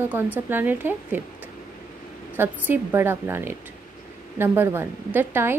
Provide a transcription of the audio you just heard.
कौन सा प्लानिट है? फिफ्थ, सबसे बड़ा planet. Number 1, the time.